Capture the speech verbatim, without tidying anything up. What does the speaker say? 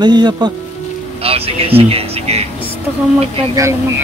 Nahiya pa. Oh, sige, sige, sige. Gusto ko magpadala ng